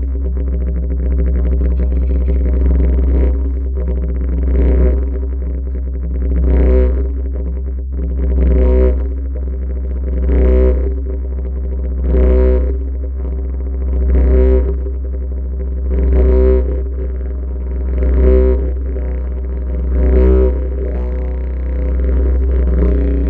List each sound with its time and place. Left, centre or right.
1.0 s music: left
6.2 s music: left
8.0 s didgeridoo: left
10.1 s a sound: left
12.0 s a sound: left
13.9 s music: left
15.9 s a sound: left
17.9 s didgeridoo: left
19.9 s music: left